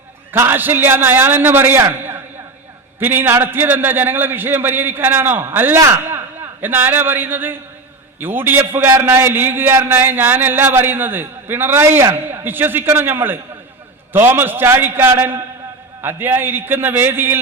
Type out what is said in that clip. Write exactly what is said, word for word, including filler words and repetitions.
കാശില്ല എന്ന് അയാൾ തന്നെ പറയാണ്. പിന്നെ ഈ നടത്തിയത് എന്താ? ജനങ്ങളെ വിഷയം പരിഹരിക്കാനാണോ? അല്ല. എന്നാരാ പറയുന്നത്? യു ഡി എഫുകാരനായ ലീഗുകാരനായ ഞാനല്ല പറയുന്നത്, പിണറായിയാണ്. വിശ്വസിക്കണം നമ്മള്. തോമസ് ചാഴിക്കാടൻ അദ്ദേഹം ഇരിക്കുന്ന വേദിയിൽ.